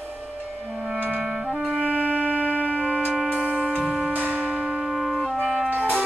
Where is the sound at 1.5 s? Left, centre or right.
Right.